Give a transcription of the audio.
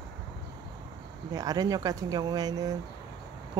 네, 아랫역 같은 경우에는.